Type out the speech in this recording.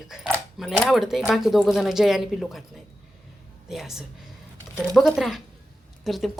मला आवडते. बाकी दोघं जण जय आणि पिल्लू खात नाहीत ते असं. तर बघत राहा, करते.